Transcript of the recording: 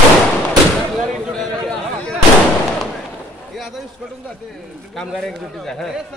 कामगार एकजुटीचा.